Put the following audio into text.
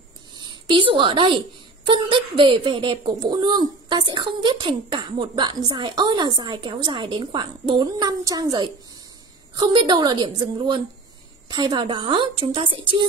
Ví dụ ở đây, phân tích về vẻ đẹp của Vũ Nương, ta sẽ không viết thành cả một đoạn dài ơi là dài, kéo dài đến khoảng 4-5 trang giấy. Không biết đâu là điểm dừng luôn. Thay vào đó, chúng ta sẽ chia